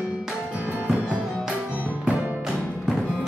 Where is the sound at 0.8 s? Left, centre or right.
Centre.